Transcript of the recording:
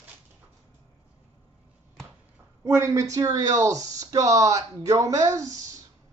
Winning materials, Scott Gomez.